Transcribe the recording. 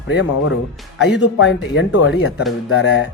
ಪ್ರೇಮ್ ಅವರು 5.8 ಅಡಿ ಎತ್ತರವಿದ್ದಾರೆ.